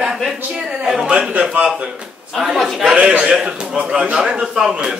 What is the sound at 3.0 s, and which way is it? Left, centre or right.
A man's voice, centre.